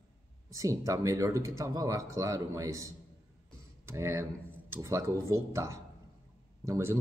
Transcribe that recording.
Sim, tá melhor do que tava lá, claro, mas vou falar que eu vou voltar. Não, mas eu não.